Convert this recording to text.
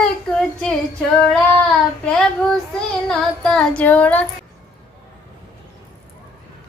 कुछ छोड़ा, प्रभु से नाता जोड़ा।